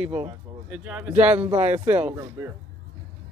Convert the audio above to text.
People driving by itself. Grab a beer.